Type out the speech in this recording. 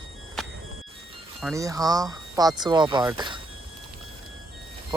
आणि हा पाचवा पार्ट.